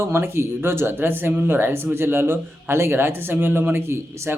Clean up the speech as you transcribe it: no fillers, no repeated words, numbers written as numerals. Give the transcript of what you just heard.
మనకి ఈరోజు అర్ధరాత్రి సమయంలో రాయలసీమ జిల్లాలో, అలాగే రాత్రి సమయంలో మనకి విశాఖ.